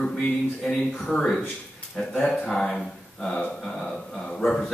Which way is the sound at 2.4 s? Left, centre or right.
Centre.